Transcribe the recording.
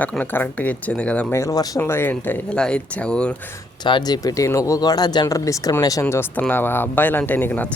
కాకుండా కరెక్ట్గా ఇచ్చింది కదా. మేల్ వర్షన్లో ఏంటి ఎలా ఇచ్చావు చాట్ జీపీటీ? నువ్వు కూడా జెండర్ డిస్క్రిమినేషన్ చూస్తున్నావా? అబ్బాయిలు అంటే నీకు నచ్చ.